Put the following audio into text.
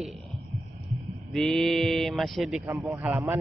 Masih di kampung halaman.